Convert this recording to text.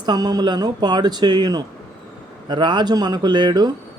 స్తంభములను పాడు చేయును. రాజు మనకు లేడు.